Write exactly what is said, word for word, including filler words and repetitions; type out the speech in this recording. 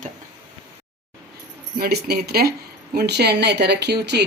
ನೋಡಿ ಸ್ನೇಹಿತರೆ, ಹುಣಸೆ ಹಣ್ಣು ಈ ಥರ ಕಿವುಚಿ.